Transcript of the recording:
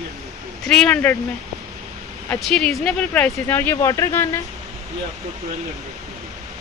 300 में। अच्छी reasonable prices हैं। और ये वाटर गन है, ये आपको 1200।